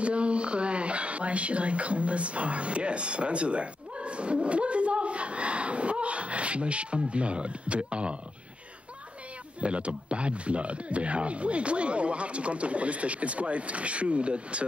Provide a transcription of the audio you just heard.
Don't cry. Why should I come this far? Yes, answer that. What is off? Oh. Flesh and blood they are. A lot of bad blood they have. Wait, wait. You have to come to the police station. It's quite true that.